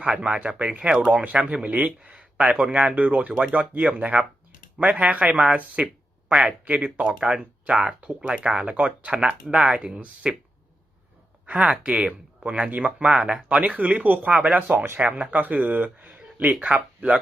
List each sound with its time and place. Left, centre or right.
0.3 s speech: right
5.8 s a sound: centre
6.7 s speech: right
7.0 s speech: centre
8.4 s speech: right
11.4 s speech: right
13.6 s speech: right